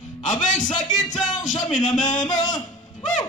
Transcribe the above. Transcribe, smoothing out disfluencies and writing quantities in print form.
Avec sa guitare, jamais la même.